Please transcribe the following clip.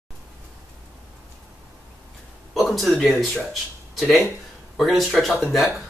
Welcome to the Daily Stretch. Today, we're going to stretch out the neck.